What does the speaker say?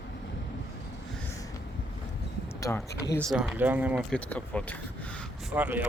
Так, і заглянемо під капот. Фари я